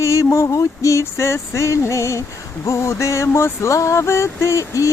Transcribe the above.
Могутній, всесильний, будемо славити.